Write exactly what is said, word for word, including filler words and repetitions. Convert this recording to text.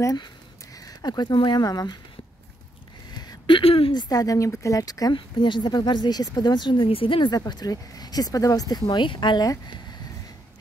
Akurat ma moja mama. Dostała ode mnie buteleczkę, ponieważ ten zapach bardzo jej się spodobał. Zresztą to nie jest jedyny zapach, który się spodobał z tych moich, ale